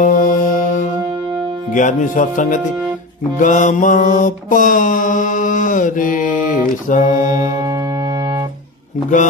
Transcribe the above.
11वीं स्वर संगति ग म प रे सा। ग।